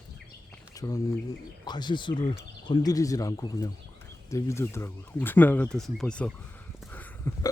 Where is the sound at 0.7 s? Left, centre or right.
Centre.